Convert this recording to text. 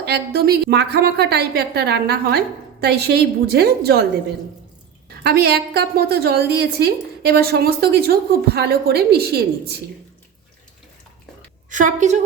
একদমই মাখা মাখা টাইপ একটা রান্না হয়, তাই সেই বুঝে জল দেবেন। আমি 1 কাপ মতো জল দিয়েছি। এবার সমস্ত কিছু খুব ভালো করে মিশিয়ে নিচ্ছি। সব কিছু।